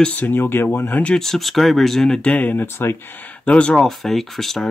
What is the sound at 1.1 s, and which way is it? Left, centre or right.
Speech, centre.